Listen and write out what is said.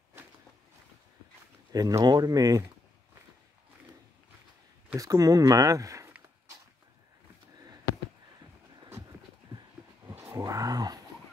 Enorme. Es como un mar. Wow.